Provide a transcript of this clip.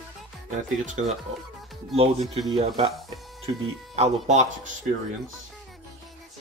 And I think it's gonna load into the out-of-box experience.